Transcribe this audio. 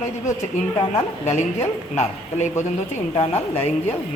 দিবে হচ্ছে internal laryngeal nerve. তাহলে এই পর্যন্ত হচ্ছে ইন্টারনাল ল্যারিঞ্জিয়াল।